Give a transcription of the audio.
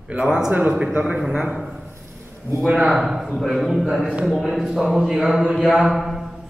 El avance del hospital regional. Muy buena su pregunta. En este momento estamos llegando ya